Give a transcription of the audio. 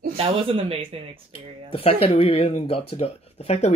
That was an amazing experience. The fact that we even got to go, the fact that we